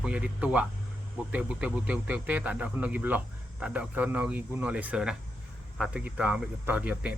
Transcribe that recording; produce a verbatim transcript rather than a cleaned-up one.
Jadi tuak. Butir butir butir butir butir, tak ada kena pergi belah. Tak ada kena pergi guna laser nah. Lepas tu kita ambil getah dia tek.